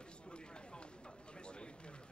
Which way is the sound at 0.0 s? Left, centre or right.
Left.